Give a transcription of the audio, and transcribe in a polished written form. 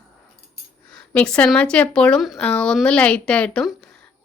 Mix and match എപ്പോഴും ഒന്ന് ലൈറ്റായിട്ടും.